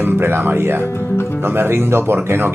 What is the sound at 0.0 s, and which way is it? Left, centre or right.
Speech, right.